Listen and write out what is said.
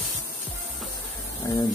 Ayan.